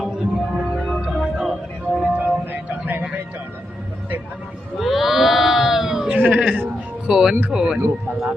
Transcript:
จอดข้างนอกเนี่ยไม่ได้จอดข้างในจอดข้างในก็ไม่ได้จอดแล้วมันเต็มแล้ว โขนโขน รูปพระลักษณ์